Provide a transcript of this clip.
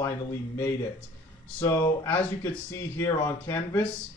Finally made it. So as you can see here on canvas,